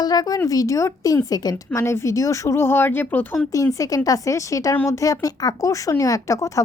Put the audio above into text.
রাখবেন ভিডিওর 3 সেকেন্ড, মানে ভিডিও শুরু হওয়ার যে প্রথম 3 সেকেন্ড আছে সেটার মধ্যে আপনি আকর্ষণীয় একটা কথা।